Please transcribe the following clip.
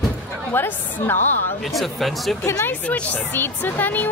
What a snob. It's offensive that you even said Can I switch seats with anyone?